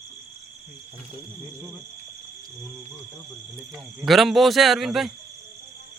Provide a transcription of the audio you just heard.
ગરમ બહુ છે અરવિંદભાઈ.